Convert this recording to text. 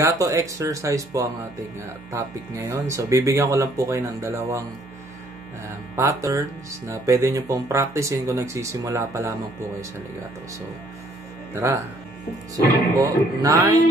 Legato exercise po ang ating topic ngayon. So, bibigyan ko lang po kayo ng dalawang patterns na pwede nyo pong practicein kung nagsisimula pa lamang po kayo sa legato. So, tara. So, yun po, 9,